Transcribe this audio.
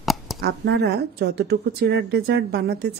আপনারা যতটুকু চিড়ার ডেজার্ট বানাতে